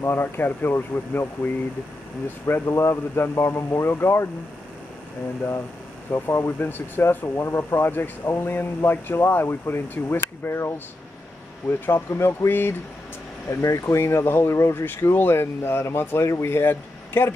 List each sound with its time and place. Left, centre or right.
0.0 s speech: left
6.0 s speech: left
11.8 s speech: left
13.5 s speech: left